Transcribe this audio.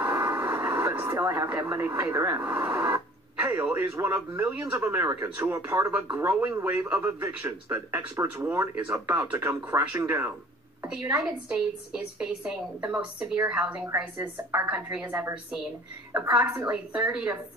But still, I have to have money to pay the rent. Hale is one of millions of Americans who are part of a growing wave of evictions that experts warn is about to come crashing down. The United States is facing the most severe housing crisis our country has ever seen. Approximately 30 to